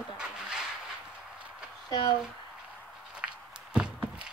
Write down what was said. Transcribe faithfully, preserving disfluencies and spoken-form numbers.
So.